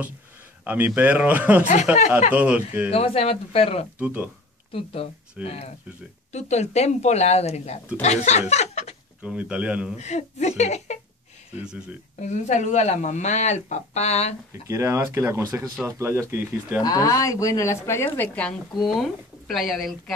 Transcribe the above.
A mi perro, o sea, a todos. Que... ¿Cómo se llama tu perro? Tuto. Tuto. Sí, Ah. sí. Tuto el tempo ladre, ladre. Eso es, como italiano, ¿no? Sí. Pues un saludo a la mamá, al papá. Que quiere además que le aconsejes esas playas que dijiste antes. Ay, bueno, las playas de Cancún, Playa del